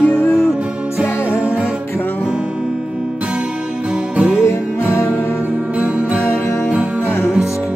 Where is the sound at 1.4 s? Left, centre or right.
Right.